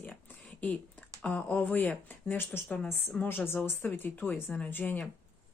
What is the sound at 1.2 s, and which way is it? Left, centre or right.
Speech, left.